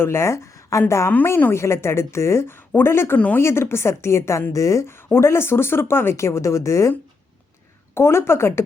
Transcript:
அந்த அம்மை நோய்களை தடுத்து உடலுக்கு நோய் எதிர்ப்பு சக்தியை தந்து உடலை சுறுசுறுப்பாக வைக்க உதவுது. கொழுப்பை.